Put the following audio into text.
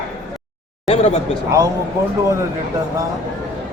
அவங்க கொண்டு வந்த திட்டம் தான்.